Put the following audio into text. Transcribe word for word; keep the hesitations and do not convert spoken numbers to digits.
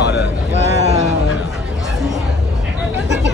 Wow.